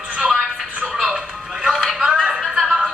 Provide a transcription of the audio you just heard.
Toujours un, puis c'est toujours l'autre. L'important, c'est pas de savoir qui.